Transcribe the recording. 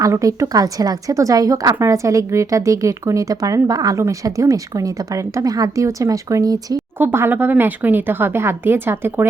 আলুটা একটু কালচে লাগছে। তো যাই হোক, আপনারা চাইলে গ্রেটার দিয়ে গ্রেট করে নিতে পারেন বা আলু মেশা দিয়েও ম্যাশ করে নিতে পারেন। তো আমি হাত দিয়ে হচ্ছে ম্যাশ করে নিয়েছি। খুব ভালোভাবে ম্যাশ করে নিতে হবে হাত দিয়ে, যাতে করে